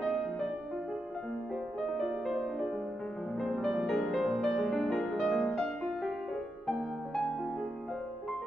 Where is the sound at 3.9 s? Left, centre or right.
Centre.